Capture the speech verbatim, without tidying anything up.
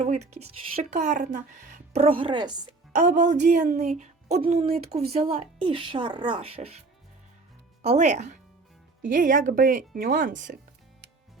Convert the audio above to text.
Швидкість шикарна, прогрес обалденний, одну нитку взяла і шарашиш. Але є якби нюансик.